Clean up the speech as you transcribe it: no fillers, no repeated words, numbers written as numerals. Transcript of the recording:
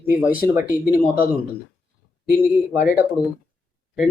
మీ వయసును బట్టి దీని మోతాదు ఉంటుంది. దీన్ని వాడేటప్పుడు 2